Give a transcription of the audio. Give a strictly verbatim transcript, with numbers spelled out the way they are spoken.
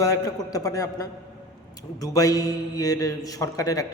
একটা করতে পারেন আপনার দুবাইয়ের সরকারের একটা।